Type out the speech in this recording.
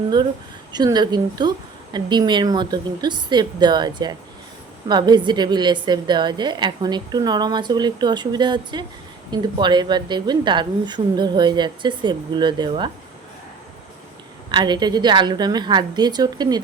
সুন্দর সুন্দর কিন্তু ডিমের মতো কিন্তু শেপ দেওয়া যায় বা ভেজিটেবিলের শেপ দেওয়া যায়। এখন একটু নরম আছে বলে একটু অসুবিধা হচ্ছে, কিন্তু পরের বার দেখবেন দারুণ সুন্দর হয়ে যাচ্ছে শেপগুলো দেওয়া। আর এটা যদি আলুটা আমি হাত দিয়ে চটকে নিই।